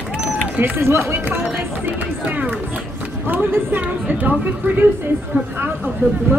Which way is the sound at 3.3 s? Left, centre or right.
Right.